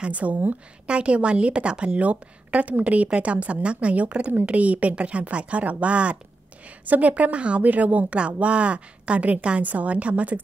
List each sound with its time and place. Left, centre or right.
0.0 s a woman's voice: right